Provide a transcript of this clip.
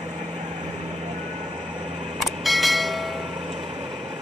(no speech)